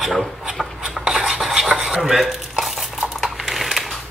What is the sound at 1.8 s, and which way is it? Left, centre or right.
Stir, centre.